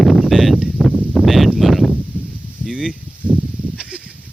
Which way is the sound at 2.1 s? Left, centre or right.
Right.